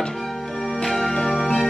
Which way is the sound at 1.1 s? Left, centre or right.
Left.